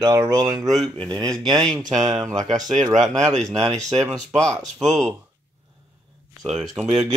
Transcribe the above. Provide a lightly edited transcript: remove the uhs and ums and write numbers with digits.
Rolling group, and then it's game time. Like I said, right now there's 97 spots full. So it's going to be a good